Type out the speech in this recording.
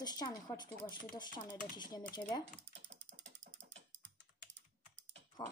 Do ściany, chodź tu, gościu, do ściany dociśniemy ciebie.